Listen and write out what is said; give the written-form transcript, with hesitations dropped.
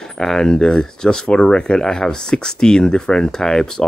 And just for the record, I have 16 different types